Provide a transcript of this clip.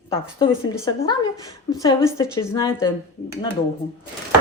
Так, 180 грамів, це вистачить, знаєте, надовго.